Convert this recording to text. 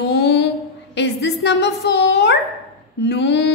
No. Is this number 4? No.